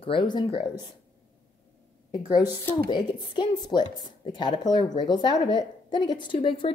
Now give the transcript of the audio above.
Grows and grows. It grows so big its skin splits. The caterpillar wriggles out of it. Then it gets too big for a